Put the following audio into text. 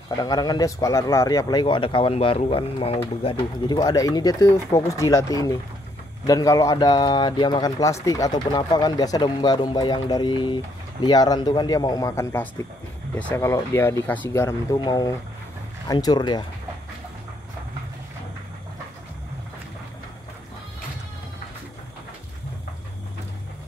Kadang-kadang kan dia suka lari-lari, apalagi kalau ada kawan baru kan mau bergaduh. Jadi kalau ada ini dia tuh fokus jilati ini. Dan kalau ada dia makan plastik ataupun apa kan, biasa domba-domba yang dari liaran tuh kan dia mau makan plastik. Biasa kalau dia dikasih garam tuh mau hancur dia.